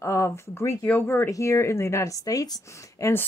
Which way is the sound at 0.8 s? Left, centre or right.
Left.